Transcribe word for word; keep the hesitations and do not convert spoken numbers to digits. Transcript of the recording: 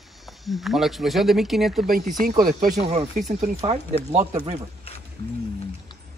Con la explosión de mil quinientos veinticinco, the explosion from fifteen twenty-five, they blocked the river.